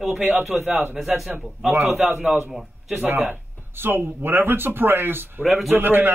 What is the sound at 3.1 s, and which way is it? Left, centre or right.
Speech, right.